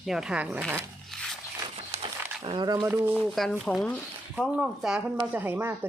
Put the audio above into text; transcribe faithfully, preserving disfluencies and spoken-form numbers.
แนวทางนะคะ อ่าเรามาดูกันของของนอกจากเพิ่นบ่จะให้มากตัว